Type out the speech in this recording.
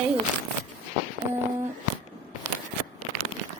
যাই হোক।